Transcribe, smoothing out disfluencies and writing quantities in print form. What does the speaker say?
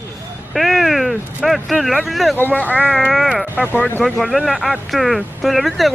Tui la bi le ko ma, khon, khon, khon na, tui la bi le.